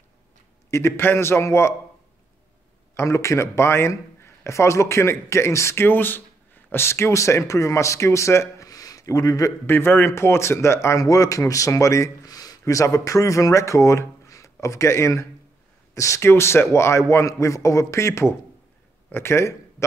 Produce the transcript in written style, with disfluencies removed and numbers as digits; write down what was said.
It depends on what I'm looking at buying. If I was looking at getting skills, a skill set, improving my skill set, it would be very important that I'm working with somebody who's have a proven record of getting the skill set what I want with other people. Okay?